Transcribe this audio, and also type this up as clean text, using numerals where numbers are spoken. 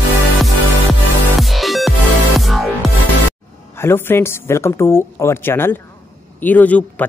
Hello friends, welcome to our channel. ఈరోజు